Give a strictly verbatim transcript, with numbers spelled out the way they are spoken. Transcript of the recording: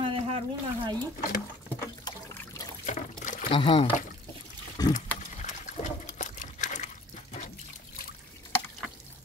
A dejar unas ahí. Ajá.